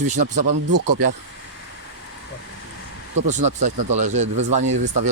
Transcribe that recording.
Oczywiście napisał pan w dwóch kopiach. To proszę napisać na dole, że wezwanie jest wystawione.